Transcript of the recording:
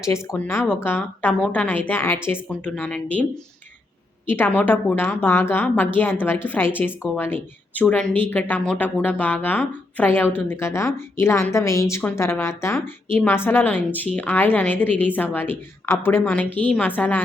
చేసుకున్న ఒక టమోటాను అయితే యాడ్ చేసుకుంటున్నానండి. ఈ టమోటా కూడా బాగా మగ్గేంత వరకు ఫ్రై చేసుకోవాలి. చూడండి, ఇక్కడ టమోటా కూడా బాగా ఫ్రై అవుతుంది కదా. ఇలా అంతా వేయించుకున్న తర్వాత ఈ మసాలాలో నుంచి ఆయిల్ అనేది రిలీజ్ అవ్వాలి. అప్పుడే మనకి ఈ మసాలా.